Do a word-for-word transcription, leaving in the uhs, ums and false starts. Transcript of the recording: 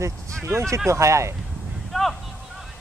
非常にチェックが早い。